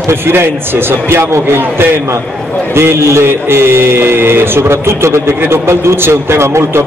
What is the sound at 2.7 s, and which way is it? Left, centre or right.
A man's voice, right.